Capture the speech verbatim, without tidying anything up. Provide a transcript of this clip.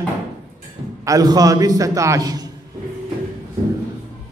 الخامسة عشر.